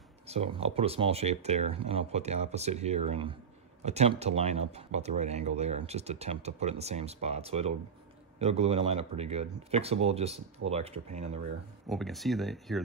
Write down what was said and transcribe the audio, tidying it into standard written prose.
So I'll put a small shape there, and I'll put the opposite here and attempt to line up about the right angle there, and just attempt to put it in the same spot. So it'll glue in and line up pretty good. Fixable, just a little extra paint in the rear. What we can see that here.